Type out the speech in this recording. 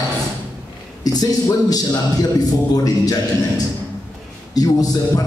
It says, when we shall appear before God in judgment, He will separate.